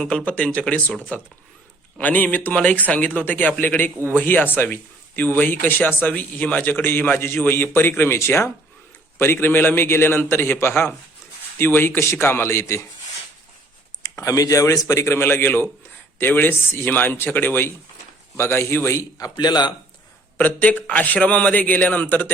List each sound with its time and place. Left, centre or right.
0.0 s speech: centre
2.0 s a man's voice: left
14.0 s a man's voice: left
19.2 s a man's voice: left
20.4 s speech: left